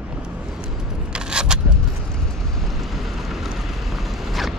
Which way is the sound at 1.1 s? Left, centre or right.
Centre.